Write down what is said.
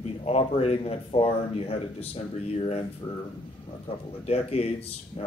Been operating that farm, you had a December year end for a couple of decades.